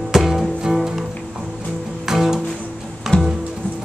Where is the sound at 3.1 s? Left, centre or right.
Left.